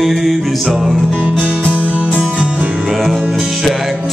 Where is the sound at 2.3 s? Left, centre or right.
Right.